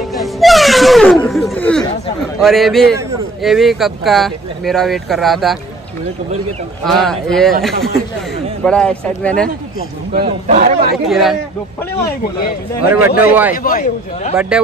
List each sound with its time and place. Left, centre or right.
0.1 s music: centre
2.4 s speech: centre
6.8 s speech: centre
10.2 s a man's voice: right
11.1 s speech: centre
12.8 s speech: centre
13.6 s speech: left
14.3 s speech: centre